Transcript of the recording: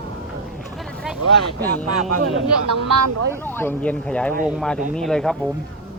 ช่วงเย็นขยายวงมาถึงนี่เลยครับผม